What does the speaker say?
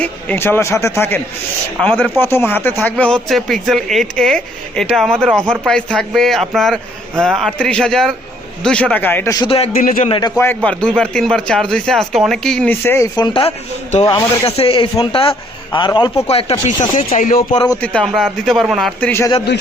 ইনশাল্লাহ সাথে থাকেন। আমাদের প্রথম হাতে থাকবে হচ্ছে পিক্সেল 8a। এটা আমাদের অফার প্রাইস থাকবে আপনার 38,200 টাকা। এটা শুধু একদিনের জন্য, এটা কয়েকবার, দুইবার তিনবার চার্জ হয়েছে। আজকে অনেকেই নিছে এই ফোনটা। তো আমাদের কাছে এই ফোনটা আর অল্প কয়েকটা পিস আছে, চাইলেও পরবর্তীতে আমরা আর দিতে পারবো না। 38,200।